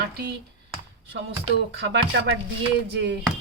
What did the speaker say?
মাটি সমস্ত খাবার টাবার দিয়ে যে।